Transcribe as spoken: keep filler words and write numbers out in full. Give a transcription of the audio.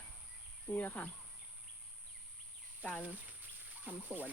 นี่แหละค่ะ การ ทำสวน